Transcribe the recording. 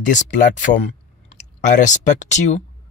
This platform. I respect you.